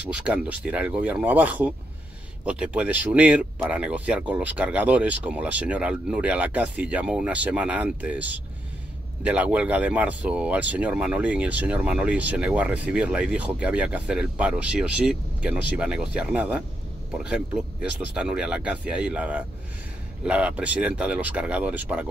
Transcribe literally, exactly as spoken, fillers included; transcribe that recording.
Buscando es tirar el gobierno abajo, o te puedes unir para negociar con los cargadores, como la señora Nuria Lacaci llamó una semana antes de la huelga de marzo al señor Manolín y el señor Manolín se negó a recibirla y dijo que había que hacer el paro sí o sí, que no se iba a negociar nada, por ejemplo. Esto está Nuria Lacaci ahí, la, la presidenta de los cargadores, para